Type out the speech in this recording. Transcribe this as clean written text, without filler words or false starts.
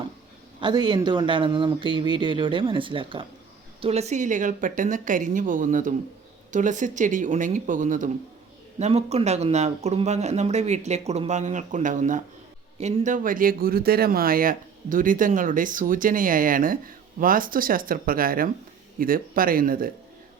അത് എന്തുകൊണ്ടാണെന്ന് നമുക്ക് ഈ വീഡിയോയിലൂടെ മനസ്സിലാക്കാം. തുളസി ഇലകൾ പെട്ടെന്ന് കരിഞ്ഞു പോകുന്നതും തുളസിച്ചെടി ഉണങ്ങിപ്പോകുന്നതും നമുക്കുണ്ടാകുന്ന നമ്മുടെ വീട്ടിലെ കുടുംബാംഗങ്ങൾക്കുണ്ടാകുന്ന എന്തോ വലിയ ഗുരുതരമായ ദുരിതങ്ങളുടെ സൂചനയായാണ് വാസ്തുശാസ്ത്രപ്രകാരം ഇത് പറയുന്നത്.